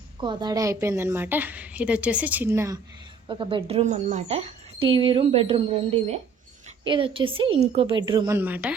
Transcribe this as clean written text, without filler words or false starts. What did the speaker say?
కోదాడే అయిపోయిందనమాట. ఇది వచ్చేసి చిన్న ఒక బెడ్రూమ్ అనమాట. TV room, bedroom రెండు ఇవే. ఇది వచ్చేసి ఇంకో బెడ్రూమ్ అనమాట.